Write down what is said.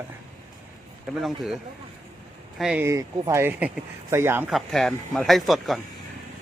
จะไม่ต้องถือ ให้กู้ภัย สยามขับแทนมาไลฟ์สดก่อน